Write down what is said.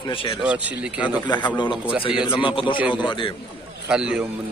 عرفناش علاش. هادشي اللي كاين. هذوك لا حول ولا قوة الا بالله، ما نقدروش نهضروا عليهم. خليهم.